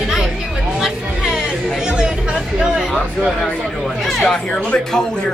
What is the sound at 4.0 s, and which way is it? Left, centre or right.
Speech, centre.